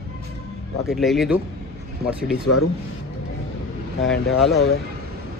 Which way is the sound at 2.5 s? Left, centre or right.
Left.